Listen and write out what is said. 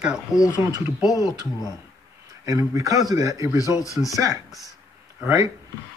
Holds on to the ball too long. And because of that, it results in sacks. All right?